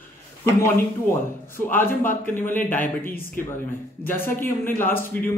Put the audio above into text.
Good morning to all. So आज हम बात करने वाले हैं डायबिटीज के बारे में। जैसा कि हमने लास्ट वीडियो में